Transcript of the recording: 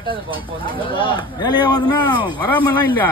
வேலையா வந்துன்னா வராமலாம் இல்லை.